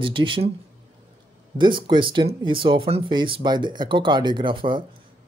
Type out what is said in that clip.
Vegetation? This question is often faced by the echocardiographer.